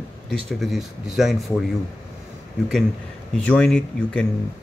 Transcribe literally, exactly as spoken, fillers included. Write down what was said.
This strategy is designed for you. You can join it, you can.